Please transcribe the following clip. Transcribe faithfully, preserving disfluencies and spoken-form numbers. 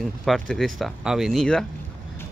En parte de esta avenida.